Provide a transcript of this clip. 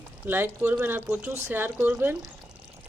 Like করবেন আর প্রচুর share করবেন।